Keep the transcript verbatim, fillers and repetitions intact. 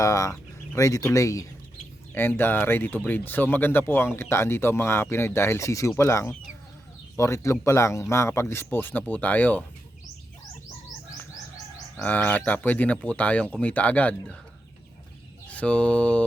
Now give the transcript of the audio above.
Ready to lay and uh, ready to breed. So maganda po ang kitaan dito, mga Pinoy, dahil sisiw pa lang or itlog pa lang, makakapag-dispose na po tayo. At uh, pwede na po tayong kumita agad. So